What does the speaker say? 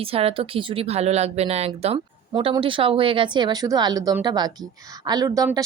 ছাড়া তো খিচুড়ি ভালো লাগবে না একদম। মোটামুটি সব হয়ে গেছে, এবার শুধু আলুর দমটা বাকি। আলুর দমটা।